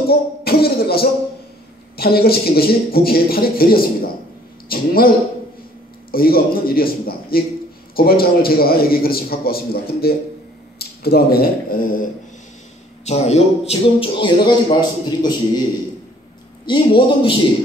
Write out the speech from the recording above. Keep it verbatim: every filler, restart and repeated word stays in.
표결에 들어가서 탄핵을 시킨 것이 국회의 탄핵 결의였습니다. 정말 어이가 없는 일이었습니다. 이 고발장을 제가 여기 그래서 갖고 왔습니다. 근데 그 다음에 자, 요, 지금 쭉 여러 가지 말씀드린 것이 이 모든 것이.